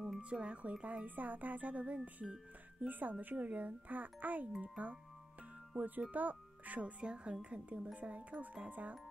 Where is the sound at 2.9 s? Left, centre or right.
Right.